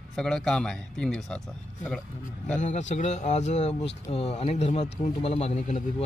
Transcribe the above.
सगळं काम आहे 3 दिवसाचं सगळं. मला सांगा, सगळं आज अनेक धर्मातून तुम्हाला मागणी करण्यात येते.